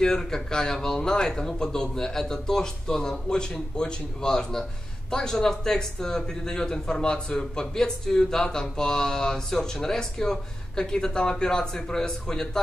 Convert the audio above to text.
Какая волна и тому подобное. Это то, что нам очень-очень важно. Также Navtex передает информацию по бедствию, да, там по Search and Rescue, какие-то там операции происходят.